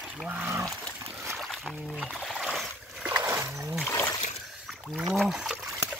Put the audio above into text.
Wow. Oh. Oh. Oh.